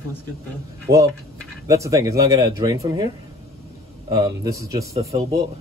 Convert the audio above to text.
Let's get the... Well, that's the thing. It's not gonna drain from here. This is just the fill bolt.